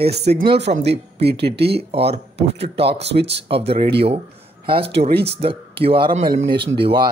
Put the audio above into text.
A signal from the PTT or push-to-talk switch of the radio has to reach the QRM elimination device.